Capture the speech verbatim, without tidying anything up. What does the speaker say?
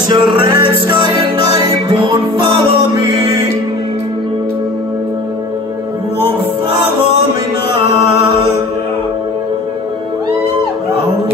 Your red sky and night won't follow me, won't follow me now.